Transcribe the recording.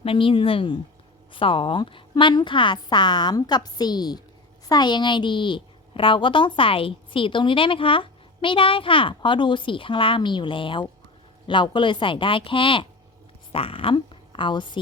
มันมี 1 2 มันขาด 3 กับ 4 ใส่ยังไงดี เราก็ต้องใส่ 4 ตรงนี้ได้ไหมคะ ไม่ได้ค่ะ เพราะดู4ข้างล่างมีอยู่แล้ว เราก็เลยใส่ได้แค่ 3 เอา